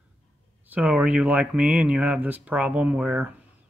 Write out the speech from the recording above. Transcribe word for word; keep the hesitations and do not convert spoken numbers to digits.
So are you like me and you have this problem where